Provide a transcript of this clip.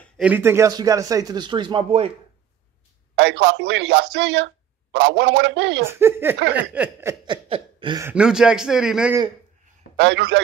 Anything else you got to say to the streets, my boy? Hey, Proffitolini, I see you, but I wouldn't want to be you. New Jack City, nigga. Hey, New Jack.